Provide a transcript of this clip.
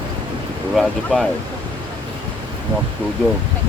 Sigurado pa eh. No studio.